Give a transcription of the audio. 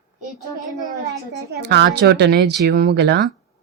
ఆ చోటనే జీవము గల.